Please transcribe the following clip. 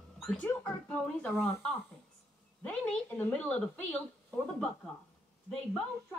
The two Earth ponies are on offense. They meet in the middle of the field for the buck-off. They both try.